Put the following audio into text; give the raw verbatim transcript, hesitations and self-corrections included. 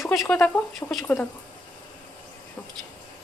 শুকো শুকো থাকো, শুকো শুকো থাকো, শুকছে।